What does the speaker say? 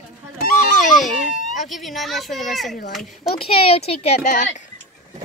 Why? I'll give you nightmares for the rest of your life. Okay, I'll take that back.